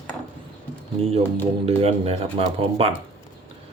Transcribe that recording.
นิยมวงเดือนนะครับ มาพร้อมบัตร